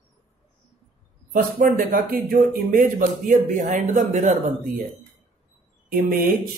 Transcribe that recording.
First point देखा कि जो इमेज बनती है behind the mirror बनती है। इमेज।